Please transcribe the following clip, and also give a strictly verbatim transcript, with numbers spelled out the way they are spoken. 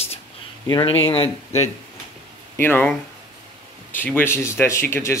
You know what I mean? That, that, you know, she wishes that she could just.